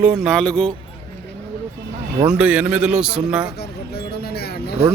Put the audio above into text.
4 2 8 0 2.